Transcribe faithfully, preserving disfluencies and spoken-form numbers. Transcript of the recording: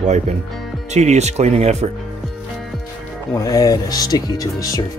Wiping. Tedious cleaning effort. I want to add a sticky to this surface.